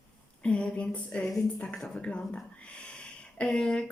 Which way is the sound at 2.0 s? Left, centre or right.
Left.